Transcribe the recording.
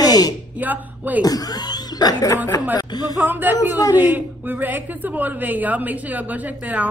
Y'all, wait. You doing too much. Performed that Fusion. We reacted to Motivate. Y'all make sure y'all go check that out.